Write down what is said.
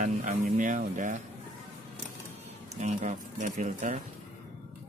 Anginnya udah lengkap, udah filter.